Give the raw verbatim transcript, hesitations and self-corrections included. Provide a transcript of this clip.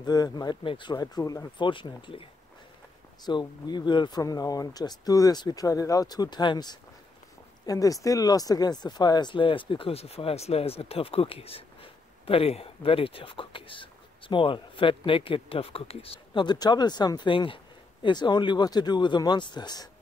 The might makes right rule, unfortunately. So we will from now on just do this. We tried it out two times and they still lost against the Fyreslayers because the Fyreslayers are tough cookies. Very, very tough cookies. Small, fat, naked, tough cookies. Now the troublesome thing is only what to do with the monsters.